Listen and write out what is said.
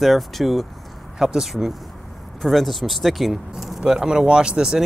There to help this from prevent this from sticking. But I'm going to wash this.